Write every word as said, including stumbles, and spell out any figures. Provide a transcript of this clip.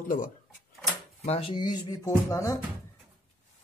Bor. Mana shu U S B portlarni.